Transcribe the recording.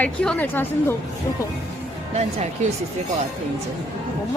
잘 키워낼 자신도 없어. 난 잘 키울 수 있을 것 같아, 이제. 엄마.